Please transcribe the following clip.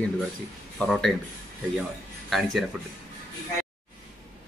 ഉണ്ട്, കുറച്ച് പൊറോട്ടയുണ്ട്, കഴിക്കാൻ കാണിച്ചു തരാം ഫുഡ്.